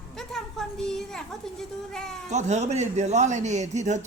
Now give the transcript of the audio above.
ก็ทำความดีเนี่ยเขาถึงจะดูแล ก็เธอก็ไม่ได้เดือดร้อนอะไรนี่ที่เธอ